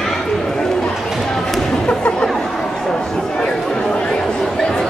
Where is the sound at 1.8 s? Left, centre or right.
Left.